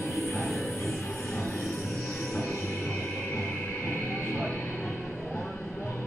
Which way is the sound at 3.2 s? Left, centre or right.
Left.